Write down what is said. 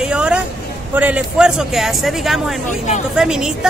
Horas por el esfuerzo que hace, digamos, el movimiento feminista.